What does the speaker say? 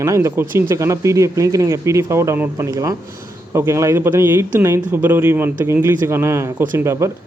இந்த கொஸ்டின்ஸுக்கான PDF link நீங்கள் பிடிஎஃபாகவும் download பண்ணிக்கலாம். ஓகேங்களா? இது பார்த்தீங்கன்னா 8th 9th பிப்ரவரி மந்த்துக்கு இங்கிலீஷுக்கான கொஸ்டின் பேப்பர்.